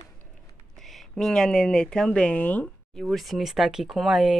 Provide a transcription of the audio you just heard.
Minha nenê também. E o ursinho está aqui com a